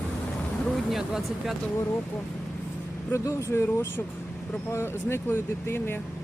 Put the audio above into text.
Грудня 25-го року. Продовжую розшук зниклої дитини.